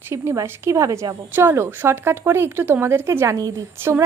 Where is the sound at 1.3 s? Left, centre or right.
Right.